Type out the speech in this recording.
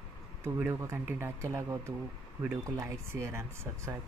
तो वीडियो का कंटेंट अच्छा लगा तो वीडियो को like, share and subscribe.